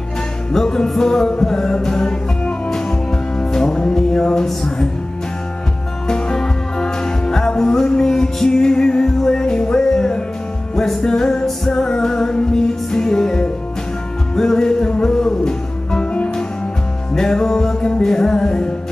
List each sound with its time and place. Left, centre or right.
0.5 s music: centre
6.0 s music: left
17.1 s music: centre